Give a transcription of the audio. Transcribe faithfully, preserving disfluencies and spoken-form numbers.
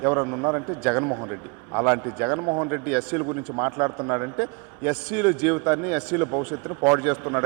ఎవరన్నా ఉన్నారంటే జగన్మోహన్ రెడ్డి. అలాంటి జగన్మోహన్ రెడ్డి ఎస్సీల గురించి మాట్లాడుతున్నాడంటే ఎస్సీల జీవితాన్ని, ఎస్సీల భవిష్యత్తును పాడు చేస్తున్నాడు.